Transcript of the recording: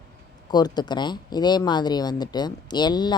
கோர்த்துக்கிறேன். இதே மாதிரி வந்துட்டு எல்லா.